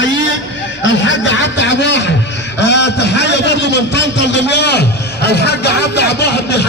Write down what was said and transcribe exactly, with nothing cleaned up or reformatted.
بيحييك الحاج عبد عباحي. آه تحية برضه من طنطا لدمياط، الحاج عبد عباحي.